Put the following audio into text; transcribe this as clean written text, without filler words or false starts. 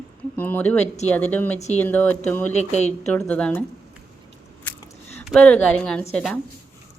മുറി പറ്റി. അതിൽ ഉമ്മച്ചി എന്തോ ഒറ്റമൂലിയൊക്കെ ഇട്ട് കൊടുത്തതാണ്. വേറൊരു കാര്യം കാണിച്ചു തരാം.